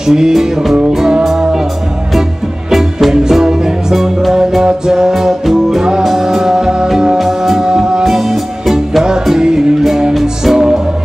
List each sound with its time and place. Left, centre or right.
0.0 s music: centre
2.7 s music: centre
7.2 s music: centre
7.6 s music: centre
8.0 s music: centre
9.4 s music: centre